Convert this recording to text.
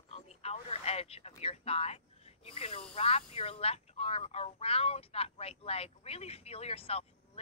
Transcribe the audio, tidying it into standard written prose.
On the outer edge of your thigh. You can wrap your left arm around that right leg. Really feel yourself.